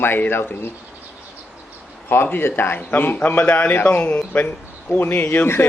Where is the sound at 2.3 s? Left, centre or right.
Left.